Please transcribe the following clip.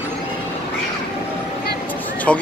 저기.